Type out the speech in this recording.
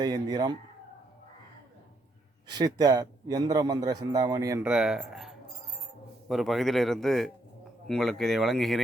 எந்திரம் சித்தர் யந்திர மந்திர சிந்தாமணி என்ற ஒரு பகுதியிலிருந்து உங்களுக்கு இதை வழங்குகிறேன்.